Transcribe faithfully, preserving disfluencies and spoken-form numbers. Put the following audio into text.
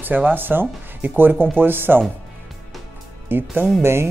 Observação e cor e composição. E também